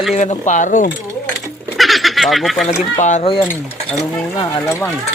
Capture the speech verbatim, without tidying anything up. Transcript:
Ka ng paro. Bago pa naging paro yan. Ano muna, alamang.